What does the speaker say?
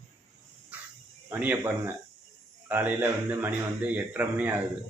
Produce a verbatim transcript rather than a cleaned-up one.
மணியை பாருங்கள், காலையில் வந்து மணி வந்து எட்டரை மணி ஆகுது.